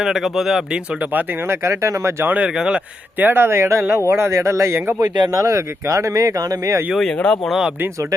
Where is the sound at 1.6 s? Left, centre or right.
Right.